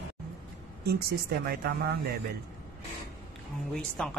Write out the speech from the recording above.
Ink system ay tama ang level. Ang waste tank.